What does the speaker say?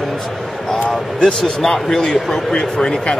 This is not really appropriate for any kind